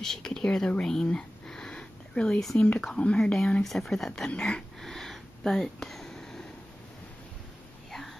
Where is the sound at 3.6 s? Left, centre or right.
Centre.